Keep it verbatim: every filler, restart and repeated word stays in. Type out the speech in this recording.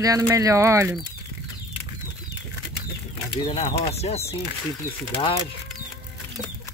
Olhando melhor, olha. A vida na roça é assim, simplicidade.